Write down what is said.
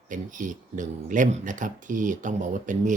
เป็นอีกหนึ่งเล่มนะครับที่ต้องบอกว่าเป็นมีด